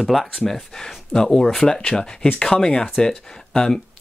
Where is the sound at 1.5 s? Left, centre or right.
Centre.